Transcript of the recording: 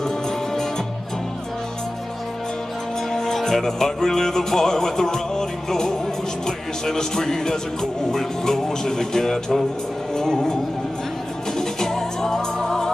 And a hungry little boy with a runny nose plays in the street as a cold wind blows in the ghetto.